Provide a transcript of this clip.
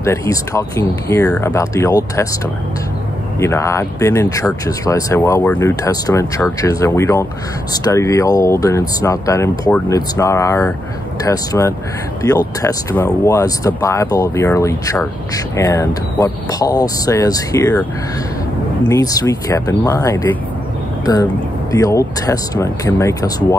That he's talking here about the Old Testament. You know, I've been in churches where they say, well, we're New Testament churches and we don't study the Old and it's not that important. It's not our Testament. The Old Testament was the Bible of the early church. And what Paul says here needs to be kept in mind. The Old Testament can make us